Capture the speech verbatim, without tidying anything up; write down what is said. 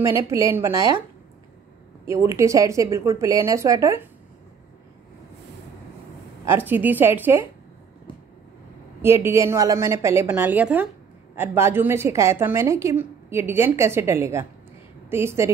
मैंने प्लेन बनाया, ये उल्टी साइड से बिल्कुल प्लेन है स्वेटर और सीधी साइड से ये डिज़ाइन वाला मैंने पहले बना लिया था और बाजू में सिखाया था मैंने कि ये डिज़ाइन कैसे डलेगा। तो इस तरीके।